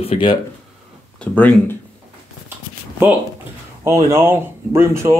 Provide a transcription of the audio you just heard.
Forget to bring. But all in all, room tour.